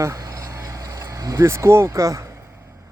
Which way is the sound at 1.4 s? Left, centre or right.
Right.